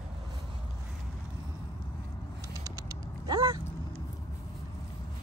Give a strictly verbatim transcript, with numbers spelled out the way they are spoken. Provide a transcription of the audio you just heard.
Bella.